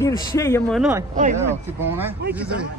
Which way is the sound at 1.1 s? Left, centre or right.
Right.